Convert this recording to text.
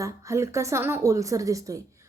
हलकासा ना ओलसर दिसतोय.